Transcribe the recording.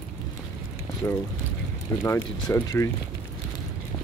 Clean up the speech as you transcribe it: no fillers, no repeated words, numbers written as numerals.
So the 19th century.